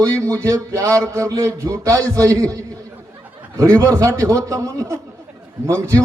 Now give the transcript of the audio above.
कोई मुझे प्यार कर ले, झूठा ही सही। घडीभरसाठी होता मग मंगची।